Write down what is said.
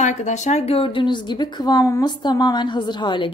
Arkadaşlar gördüğünüz gibi kıvamımız tamamen hazır hale.